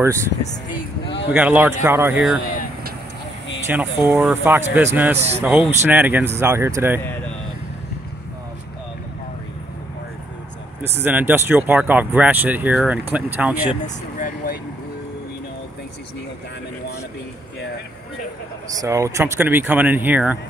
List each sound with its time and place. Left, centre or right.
0.4 s speech: left
1.3 s speech: centre
3.7 s speech: centre
11.0 s speech: centre
13.8 s speech: left
18.8 s speech: centre